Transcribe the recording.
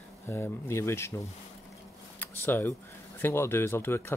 the original. So I think what I'll do is I'll do a cut.